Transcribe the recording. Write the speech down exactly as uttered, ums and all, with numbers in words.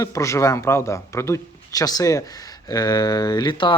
Ми проживемо, правда? Пройдуть часи, е, літа.